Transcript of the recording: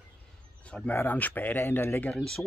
Das hat man ja dann später in der leckeren Soße.